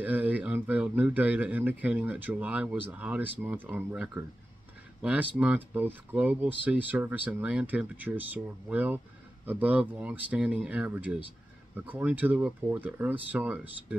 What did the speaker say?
unveiled new data indicating that July was the hottest month on record. Last month, both global sea surface and land temperatures soared well above long-standing averages. According to the report, the Earth saw its